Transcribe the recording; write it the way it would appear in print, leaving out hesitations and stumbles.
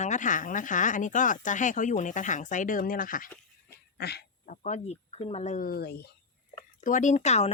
กระถางนะคะ อันนี้ก็จะให้เขาอยู่ในกระถางไซส์เดิมนี่แหละค่ะ อ่ะแล้วก็หยิบขึ้นมาเลย ตัวดินเก่า